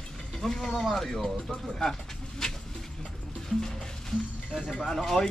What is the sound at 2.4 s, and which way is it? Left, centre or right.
Speech, left.